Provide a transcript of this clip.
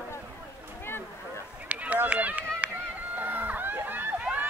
They're on the other side. Yeah.